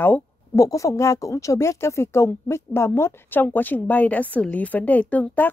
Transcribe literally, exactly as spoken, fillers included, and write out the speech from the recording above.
Bộ Quốc phòng Nga cũng cho biết các phi công MiG ba mươi mốt trong quá trình bay đã xử lý vấn đề tương tác.